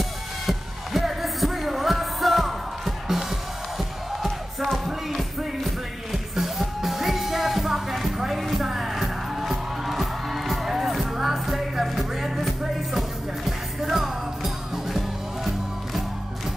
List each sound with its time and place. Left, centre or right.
0.5 s music: centre